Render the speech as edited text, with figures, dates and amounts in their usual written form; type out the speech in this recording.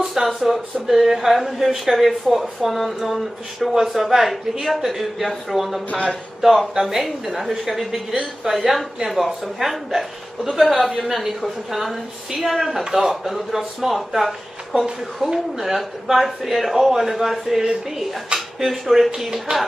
Någonstans så blir det här, men hur ska vi få någon förståelse av verkligheten utifrån de här datamängderna? Hur ska vi begripa egentligen vad som händer? Och då behöver ju människor som kan analysera den här datan och dra smarta konklusioner. Att varför är det A eller varför är det B? Hur står det till här?